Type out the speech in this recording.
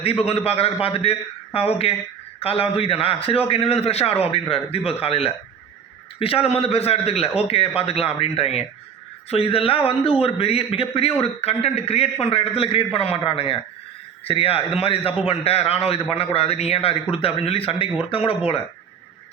தீபக் வந்து பார்க்குறாரு, பார்த்துட்டு ஓகே காலைல அவன் தூக்கிட்டானா, சரி ஓகே இனிமேல் வந்து ஃப்ரெஷ்ஷாக ஆடுவோம் அப்படின்றாரு தீபக் காலையில். விஷாலும் வந்து பெருசாக எடுத்துக்கல, ஓகே பார்த்துக்கலாம் அப்படின்றாங்க. ஸோ இதெல்லாம் வந்து ஒரு பெரிய மிகப்பெரிய ஒரு கண்டென்ட் க்ரியேட் பண்ணுற இடத்துல க்ரியேட் பண்ண மாட்டானுங்க. சரியா? இது மாதிரி தப்பு பண்ணிட்டேன் ராணோ, இது பண்ணக்கூடாது, நீ ஏன்டா இது கொடுத்த அப்படின்னு சொல்லி சண்டைக்கு ஒருத்தன் கூட போகல.